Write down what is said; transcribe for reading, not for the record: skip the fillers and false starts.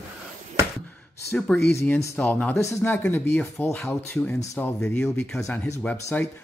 Super easy install. Now this is not going to be a full how-to install video because on his website,